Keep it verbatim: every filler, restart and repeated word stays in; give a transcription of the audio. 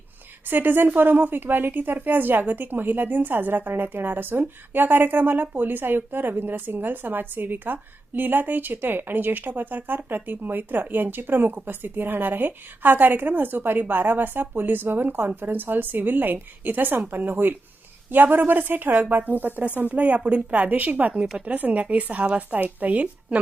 Citizen forum of इक्वॅलिटीतर्फे आज जागतिक महिला दिन साजरा करण्यात येणार असून या कार्यक्रमाला पोलीस आयुक्त रवींद्र सिंगल, समाजसेविका लीलाताई चितळे आणि ज्येष्ठ पत्रकार प्रदीप मैत्र यांची प्रमुख उपस्थिती राहणार आहे. हा कार्यक्रम आज दुपारी बारा वाजता police Bhavan conference hall, civil line इथं संपन्न होईल. याबरोबरच हे ठळक बातमीपत्र संपलं. यापुढील प्रादेशिक बातमीपत्र संध्याकाळी सहा वाजता ऐकता येईल.